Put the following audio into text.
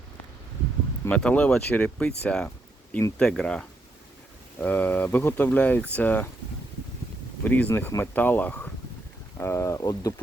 Металева черепиця Інтегра виготовляється в різних металах. От,